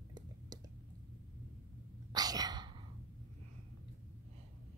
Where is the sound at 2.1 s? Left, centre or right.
Centre.